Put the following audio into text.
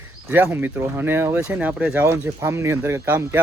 જ્યાં હું મિત્રો. અને હવે છે ને આપણે જવાનું છે ફાર્મની અંદર કે કામ ક્યાં.